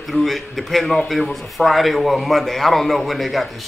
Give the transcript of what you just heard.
Through it, depending on if it was a Friday or a Monday. I don't know when they got this.